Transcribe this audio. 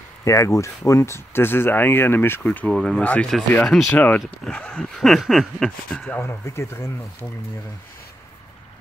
Ja gut, und das ist eigentlich eine Mischkultur, wenn man sich das hier anschaut. Ist ja auch noch Wicke drin und Vogelmiere.